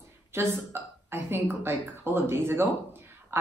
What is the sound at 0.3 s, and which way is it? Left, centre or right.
A woman's voice, right.